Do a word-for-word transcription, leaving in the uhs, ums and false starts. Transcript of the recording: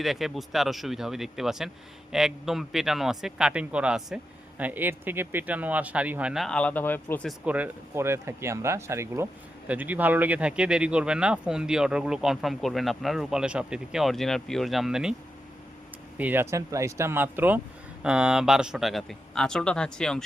দেখে বুঝতে আরও সুবিধা হবে। দেখতে পাচ্ছেন একদম পেটানো আছে, কাটিং করা আছে। এর থেকে পেটানো আর শাড়ি হয় না, আলাদাভাবে প্রসেস করে করে থাকি আমরা শাড়িগুলো। তা যদি ভালো লেগে থাকে দেরি করবেন না, ফোন দিয়ে অর্ডারগুলো কনফার্ম করবেন। আপনারা রূপালয় শপটি থেকে অরিজিনাল পিওর জামদানি পেয়ে যাচ্ছেন। প্রাইসটা মাত্র বারোশো টাকাতে। আঁচলটা থাকছে এই অংশ।